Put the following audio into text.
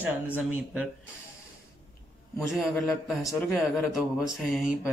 चांद ज़मीं पर। मुझे अगर लगता है स्वर्ग अगर तो वो बस है यहीं पर।